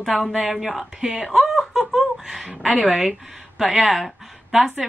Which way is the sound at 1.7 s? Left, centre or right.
Centre.